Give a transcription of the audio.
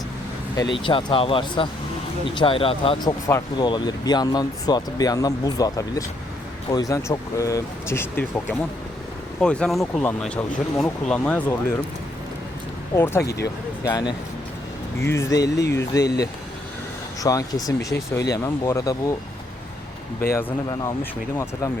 Hele iki atağı varsa iki ayrı atağı çok farklı da olabilir. Bir yandan su atıp bir yandan buz da atabilir. O yüzden çok çeşitli bir Pokemon. O yüzden onu kullanmaya çalışıyorum. Onu kullanmaya zorluyorum. Orta gidiyor. Yani %50 %50. Şu an kesin bir şey söyleyemem. Bu arada bu beyazını ben almış mıydım hatırlamıyorum.